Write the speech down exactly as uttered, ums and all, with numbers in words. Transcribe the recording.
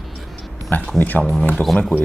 Ecco, diciamo un momento come questo.